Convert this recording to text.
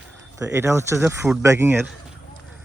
তো এটা হচ্ছে যে ফ্রুট ব্যাগিংয়ের।